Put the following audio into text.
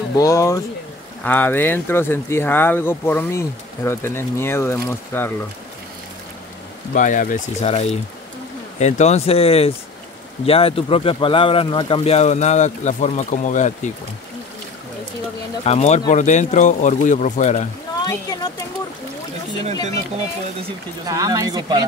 Vos adentro sentís algo por mí, pero tenés miedo de mostrarlo. Vaya, Bessie Saraí. Entonces, ya de tus propias palabras no ha cambiado nada la forma como ves a Tico. Yo sigo viendo Amor por dentro, orgullo por fuera. No, es que no tengo orgullo. Es que yo no entiendo cómo puedes decir que yo soy un amigo para